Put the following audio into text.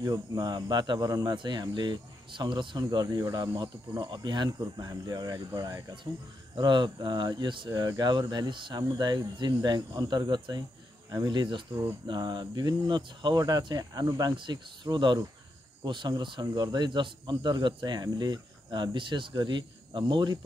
यो वातावरणमा चाहिँ हामीले संरक्षण गर्ने एउटा महत्त्वपूर्ण अभियानको रूपमा हामीले अगाडि बढाएका छौँ र यस गाबर भ्याली सामुदायिक जिन ब्याङ्क अन्तर्गत चाहिँ हामीले जस्तो विभिन्न 6वटा चाहिँ आनुवांशिक स्रोतहरूको संरक्षण गर्दै जस अन्तर्गत चाहिँ हामीले विशेष गरी मौरी।